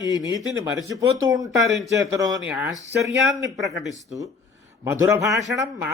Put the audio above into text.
ఈ నీతిని మరిచిపోతూ ఉంటారెంచేతనో అని ఆశ్చర్యాన్ని ప్రకటిస్తూ మధుర భాషణం.